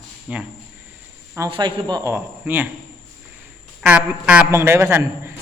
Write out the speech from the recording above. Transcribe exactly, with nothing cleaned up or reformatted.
เนี่ย เอาไฟคือบ่ออกเนี่ย อาบอาบหมองได้ว่าซั่น